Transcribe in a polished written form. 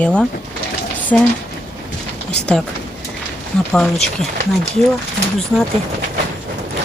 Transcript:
Все ось так на палички наділа, буду знати.